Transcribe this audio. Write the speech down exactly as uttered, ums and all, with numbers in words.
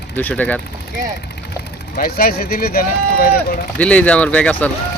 দুশো টাকার। ভাই চাইছে দিলে দেন একটু বাইরে করা। দিলেই যে আমার ব্যাগ আসার।